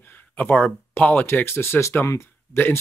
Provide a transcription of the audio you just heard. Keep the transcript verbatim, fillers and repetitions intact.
of our politics, the system, the